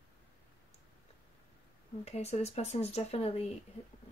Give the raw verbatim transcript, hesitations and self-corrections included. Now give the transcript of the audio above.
Okay, so this person's definitely